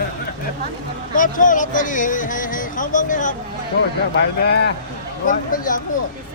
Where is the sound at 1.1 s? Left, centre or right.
Left.